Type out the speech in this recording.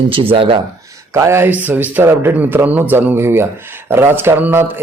जागा. काय आहे सविस्तर अपडेट मित्रांनो, जाणून घेऊया. राजकारणात.